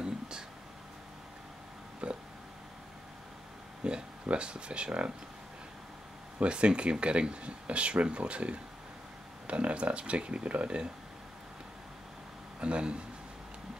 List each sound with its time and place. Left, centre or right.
2.0 s a sound: right
3.8 s speech: right
6.4 s speech: right
12.5 s speech: right